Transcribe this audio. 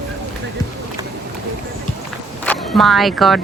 My god.